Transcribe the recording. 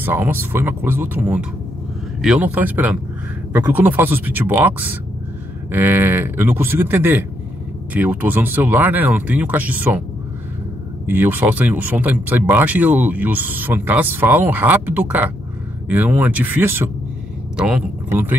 Almas foi uma coisa do outro mundo. Eu não estava esperando. Porque quando eu faço o Spirit Box, eu não consigo entender. Que eu tô usando o celular, né? Eu não tenho caixa de som. E o som sai baixo e os fantasmas falam rápido, cara. E não é difícil. Então, quando tem